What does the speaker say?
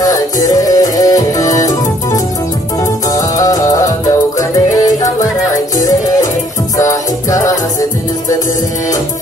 Jire. Saaxiibkaas idin isbedele.